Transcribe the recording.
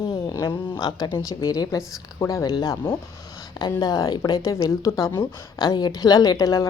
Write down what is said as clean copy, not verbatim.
మేము అక్కడి నుంచి వేరే ప్లేసెస్కి కూడా వెళ్ళాము. అండ్ ఇప్పుడైతే వెళ్తున్నాము. అది ఎటు వెళ్ళాలి ఎటు వెళ్ళాలి.